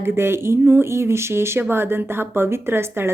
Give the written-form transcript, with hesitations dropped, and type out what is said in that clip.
ಇನ್ನು ಈ ವಿಶೇಷವಾದಂತಹ ಪವಿತ್ರ ಸ್ಥಳ.